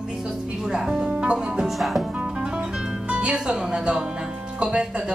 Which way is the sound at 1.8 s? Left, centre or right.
Centre.